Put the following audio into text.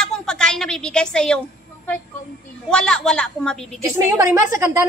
Akong pagkain na bibigay sa iyo. Kahit kaunti lang. Wala akong mabibigay sa Diyos mio, iyo. Marimar, sa ganda.